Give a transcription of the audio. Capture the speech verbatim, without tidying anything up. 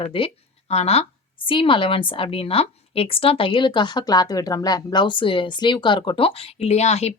ஆனால் seam allowance அப்படின்னா extra தையலுக்காக cloth விடுறோம்ல, blouse ஸ்லீவ்க்காக இருக்கட்டும், இல்லையா ஹிப்.